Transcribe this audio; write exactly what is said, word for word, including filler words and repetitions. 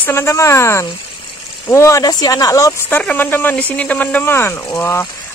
Teman-teman. Wah, ada si anak lobster teman-teman di sini teman-teman. Wah.